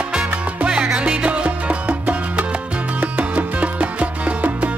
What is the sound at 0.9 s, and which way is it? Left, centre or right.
Music, right.